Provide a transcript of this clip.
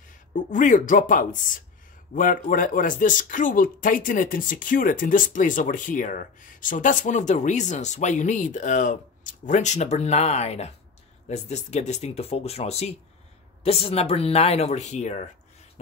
Rear dropouts. Whereas this screw will tighten it and secure it in this place over here. So that's one of the reasons why you need wrench number 9. Let's just get this thing to focus now. See? This is number 9 over here.